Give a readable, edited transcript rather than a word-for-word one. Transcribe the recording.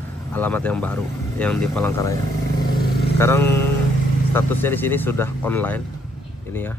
Alamat yang baru yang di Palangkaraya. Sekarang statusnya di sini sudah online ini ya.